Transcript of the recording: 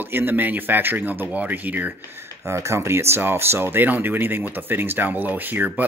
In the manufacturing of the water heater company itself. So they don't do anything with the fittings down below here, but